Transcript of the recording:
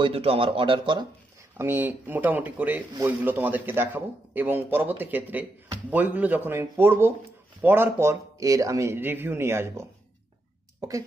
বই দুটো আমার অর্ডার করা। আমি মোটামুটি করে বইগুলো তোমাদেরকে দেখাবো এবং পরবর্তী ক্ষেত্রে বইগুলো যখন আমি পড়ব, পড়ার পর এর আমি রিভিউ নিয়ে আসব। ওকে।